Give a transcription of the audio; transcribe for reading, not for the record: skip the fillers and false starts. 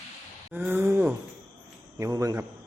อ้าวเดี๋ยวมาเบิ่งครับ